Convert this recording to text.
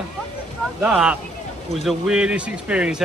That was the weirdest experience.